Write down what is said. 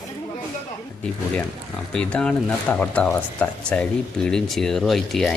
അടിപൊളിയാണ്. അപ്പോൾ ഇതാണ് ഇന്നത്തെ അവിടുത്തെ അവസ്ഥ. ചളി പീടിയും ചേറുമായിട്ട്.